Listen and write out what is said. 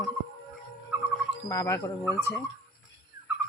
বাবা করে বলছে।